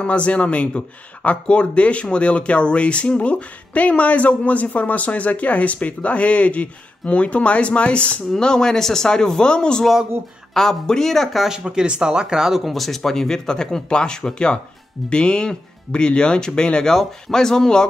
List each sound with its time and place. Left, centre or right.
0.0 s speech: left; by 11.4 s centre
11.4 s speech: centre